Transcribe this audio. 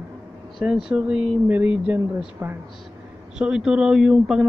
Sensory meridian response. So ito raw yung pag